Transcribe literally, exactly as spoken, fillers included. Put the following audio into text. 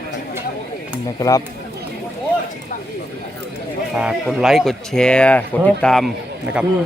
นะครับ ฝากกดไลค์กดแชร์กดติดตามนะครับ